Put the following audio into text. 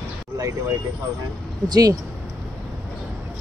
लाइटें वाइटें सब हैं। जी।